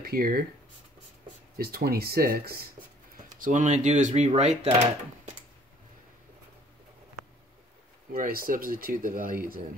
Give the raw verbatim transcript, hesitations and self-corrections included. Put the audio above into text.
Up here is twenty-six. So what I'm going to do is rewrite that where I substitute the values in.